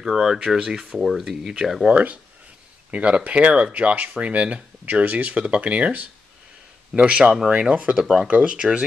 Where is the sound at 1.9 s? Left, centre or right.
Right.